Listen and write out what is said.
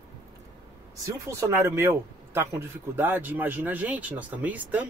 Se um funcionário meu está com dificuldade, imagina a gente, nós também estamos.